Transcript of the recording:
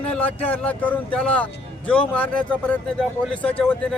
लाठी हल्ला करून त्याला जीव मारण्याचा प्रयत्न त्या पोलिसाच्या वतीने.